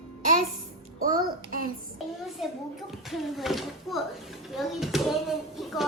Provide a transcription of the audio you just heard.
SOS. 앵무새 목욕탕도 해줬고 여기 뒤에는 이거.